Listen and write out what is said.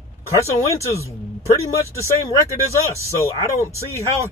Carson Wentz is pretty much the same record as us, so I don't see how